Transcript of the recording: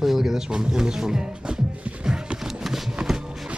Look at this one and this one.